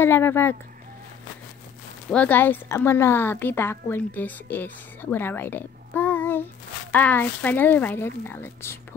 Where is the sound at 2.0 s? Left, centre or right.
Centre.